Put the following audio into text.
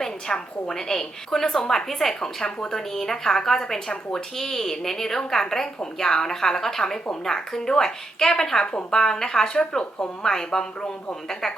เป็นแชมพูนั่นเอง คุณสมบัติพิเศษของแชมพูตัวนี้นะคะ ก็จะเป็นแชมพูที่เน้นในเรื่องการเร่งผมยาวนะคะ แล้วก็ทำให้ผมหนาขึ้นด้วย แก้ปัญหาผมบางนะคะ ช่วยปลูกผมใหม่บำรุงผมตั้งแต่